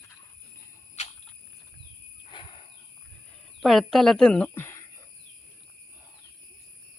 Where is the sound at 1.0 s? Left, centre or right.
Left.